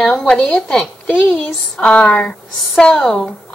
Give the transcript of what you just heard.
And what do you think? These are so